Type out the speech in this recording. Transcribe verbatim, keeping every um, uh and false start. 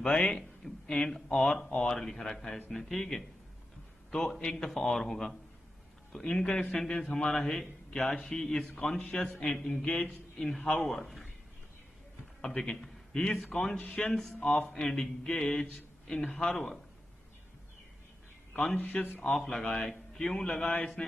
Bye and और और लिखा रखा है इसने, ठीक है। तो एक दफा और होगा। तो इनकरेक्ट सेंटेंस हमारा है क्या? She is conscious and engaged in her work। अब देखें, he is conscious of and engaged in her work। Conscious of लगाया है, क्यों लगाया इसने?